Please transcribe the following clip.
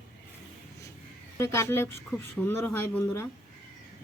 কাটলে খুব সুন্দর হয় বন্ধুরা।